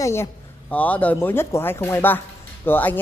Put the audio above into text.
Anh em. Đó, đời mới nhất của 2023. Của anh.